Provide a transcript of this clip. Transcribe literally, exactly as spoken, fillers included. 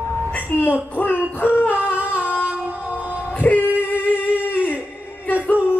หมดคนทาง ที่ จะสู้